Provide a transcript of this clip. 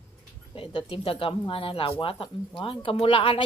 Kaya dati dagam nga nalawa, tapno kuan. Kamulaan.